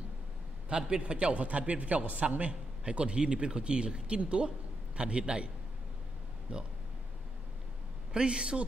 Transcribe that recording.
ທ່ານເປັນພະເຈົ້າ ທ່ານເປັນພະເຈົ້າກໍສັ່ງແມ ໃຫ້ກ້ອນຫີນນີ້ເປັນເຂົ້າຈີ່ ແລ້ວກໍກິນຕົວະ ທ່ານເຮັດໄດ້ເນາະ. ພະເຢຊູ